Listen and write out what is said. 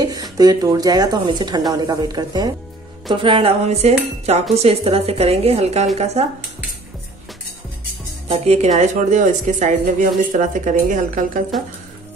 तो ये टूट जाएगा। तो हम इसे ठंडा होने का वेट करते हैं। तो फ्रेंड अब हम इसे चाकू से इस तरह से करेंगे हल्का हल्का सा, ताकि ये किनारे छोड़ दे। और इसके साइड में भी हम इस तरह से करेंगे हल्का हल्का सा।